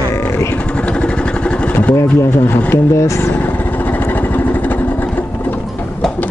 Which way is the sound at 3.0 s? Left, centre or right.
Left.